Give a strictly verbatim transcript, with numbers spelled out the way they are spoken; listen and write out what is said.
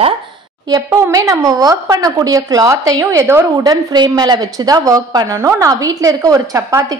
எப்பவுமே நம்ம ஒர்க் பண்ணக்கூடிய கிளாத்தையும் ஏதோ ஒரு உடன் ஃப்ரேம் மேலே வச்சு தான் ஒர்க் பண்ணணும். நான் வீட்டில் இருக்க ஒரு சப்பாத்தி